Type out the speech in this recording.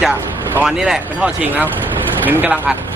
จะประมาณนี้แหละเป็นท่อชิงนะ มันกำลังอัด